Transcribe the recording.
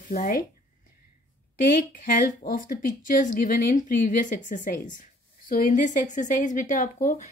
Fly. Take help of the pictures given in previous exercise. So in this exercise बेटा आपको